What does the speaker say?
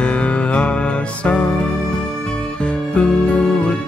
There are some who would.